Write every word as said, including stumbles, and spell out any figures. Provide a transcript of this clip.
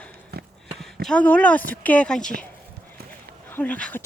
저기 올라가서 줄게, 간식. 올라가고.